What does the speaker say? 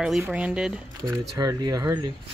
Harley branded. But it's hardly a Harley.